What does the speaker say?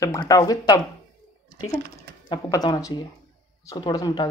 जब घटाओगे तब, ठीक है, आपको पता होना चाहिए। इसको थोड़ा सा मिटा।